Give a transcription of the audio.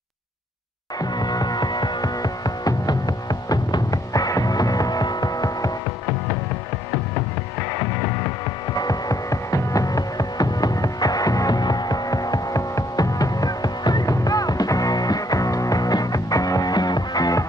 (no speech)